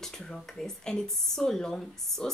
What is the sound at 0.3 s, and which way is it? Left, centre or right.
A woman's voice, centre.